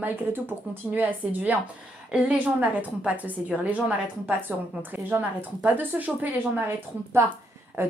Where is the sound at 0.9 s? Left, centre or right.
Right.